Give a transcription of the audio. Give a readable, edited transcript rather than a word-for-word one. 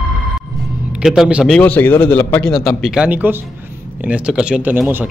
¿Qué tal, mis amigos, seguidores de la página Tampicánicos? En esta ocasión tenemos